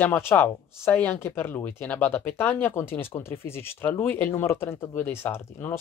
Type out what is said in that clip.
Siamo a Ciao, 6 anche per lui, tiene a bada Petagna, continui scontri fisici tra lui e il numero 32 dei sardi.